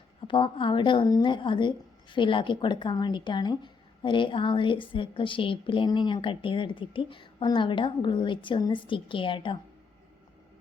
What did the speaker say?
അപ്പോൾ അവിടെ ഒന്ന് അത് ഫില്ലാക്കി കൊടുക്കാൻ വേണ്ടിയിട്ടാണ് ആ ഒരു സർക്കിൾ ഷേപ്പിൽ തന്നെ ഞാൻ കട്ട് ചെയ്തെടുത്തിട്ട് ഒന്നവിടെ ഗ്ലൂ വെച്ച് ഒന്ന് സ്റ്റിക്ക് ചെയ്യാം കേട്ടോ.